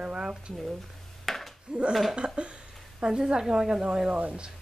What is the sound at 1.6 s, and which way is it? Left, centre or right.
A woman's voice, right.